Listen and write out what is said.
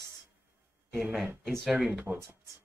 Amen. It's very important.